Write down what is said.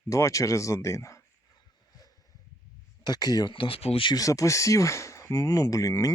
Два через один. Такий от у нас получився посів. Ну, блін, мені.